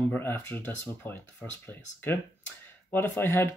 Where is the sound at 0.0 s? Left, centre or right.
Left.